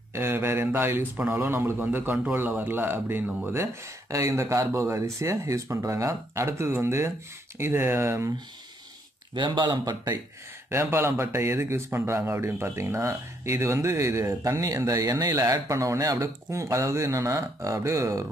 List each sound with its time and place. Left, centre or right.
0.1 s speech: right
4.1 s speech: right
9.3 s speech: right
10.7 s speech: right